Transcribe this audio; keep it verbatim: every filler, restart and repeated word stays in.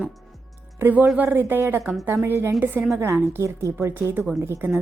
Revolver റിതയടക്കം തമിഴിൽ രണ്ട് സിനിമകളാണ് കീർത്തി ഇപ്പോൾ ചെയ്തുകൊണ്ടിരിക്കുന്നത്.